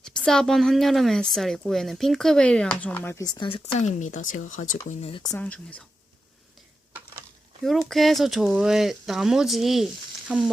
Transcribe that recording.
14번 한여름의 햇살이고 얘는 핑크베리랑 정말 비슷한 색상입니다. 제가 가지고 있는 색상 중에서. 이렇게 해서 저의 나머지 한번.